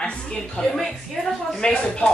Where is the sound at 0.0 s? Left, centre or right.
Left.